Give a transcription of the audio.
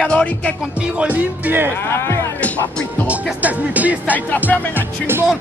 Y que contigo limpie. Trapéale, papito, que esta es mi pista y trapéamela chingón.